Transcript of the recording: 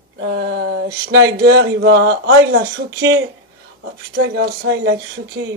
Schneider, il va... Ah, il a choqué. Oh putain, regarde ça, il a choqué.